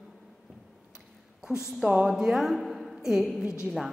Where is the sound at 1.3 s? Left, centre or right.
Centre.